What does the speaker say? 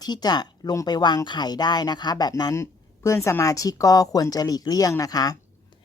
ที่จะลงไปวางไข่ได้นะคะ แบบนั้นเพื่อนสมาชิกก็ควรจะหลีกเลี่ยงนะคะ